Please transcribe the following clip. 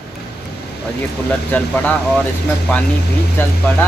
और ये कूलर चल पड़ा और इसमें पानी भी चल पड़ा।